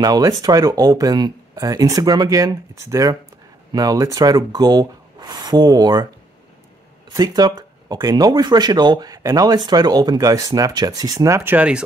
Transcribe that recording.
Now let's try to open Instagram again. It's there. Now let's try to go for TikTok. Okay, no refresh at all. And now let's try to open, guys, Snapchat. See, Snapchat is